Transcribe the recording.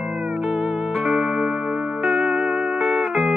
(no speech)